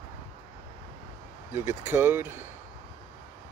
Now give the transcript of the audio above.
You'll get the code.